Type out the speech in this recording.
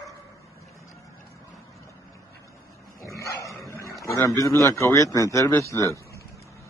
Ulan birbirinizle kavga etmeyin terbiyesizler.